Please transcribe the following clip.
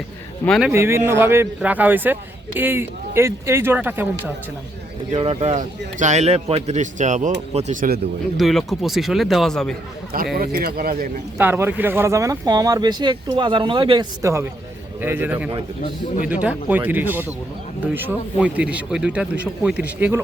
মানে বিভিন্নভাবে রাখা হয়েছে। এই এই এই জোড়াটা কেমন চাচ্ছিলাম? এই জোড়াটা চাইলে 35 চাবো, 25 হলে দেবো। 2,25,000 হলে দেওয়া যাবে। তারপরে কিনা করা যায় না। তারপরে কিনা করা যাবে না, কম আর বেশি একটু বাজার অনুযায়ী বেচতে হবে। এই যে দেখেন, ওই দুইটা 35, 235, ওই দুইটা 235। এগুলো।